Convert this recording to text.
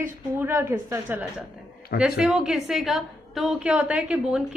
पूरा घिसता चला जाता है। जैसे वो घिसेगा तो क्या होता है कि बोन की।